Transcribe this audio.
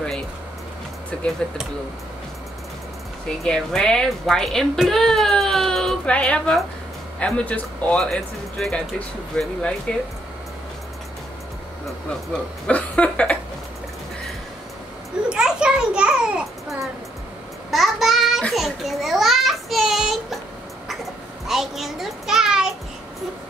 To give it the blue. So you get red, white, and blue. Right, Emma? Emma just all into the drink. I think she really like it. Look, look, look. I can't get it. Bye-bye. Thank you for watching. Like and subscribe.